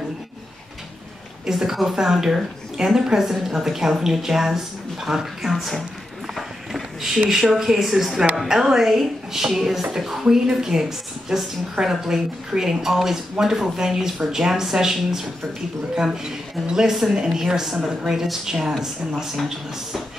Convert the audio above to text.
Is the co-founder and the president of the California Jazz and Pop Council. She showcases throughout LA. She is the queen of gigs, just incredibly creating all these wonderful venues for jam sessions, for people to come and listen and hear some of the greatest jazz in Los Angeles.